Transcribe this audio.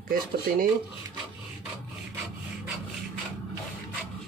Oke, seperti ini.